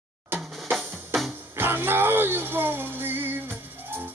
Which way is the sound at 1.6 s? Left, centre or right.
Right.